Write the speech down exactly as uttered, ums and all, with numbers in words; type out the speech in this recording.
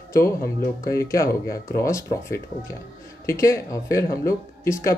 तो हम लोग का ये क्या हो गया, ग्रॉस प्रॉफिट हो गया, ठीक है। और फिर हम लोग इसका।